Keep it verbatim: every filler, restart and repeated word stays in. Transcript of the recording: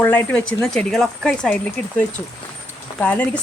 മുകളിലായിട്ട് വെച്ചിരുന്ന ചെടികളൊക്കെ ഈ സൈഡിലേക്ക് എടുത്തു വെച്ചു. കാരണം എനിക്ക്.